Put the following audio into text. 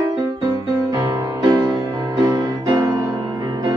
(no speech)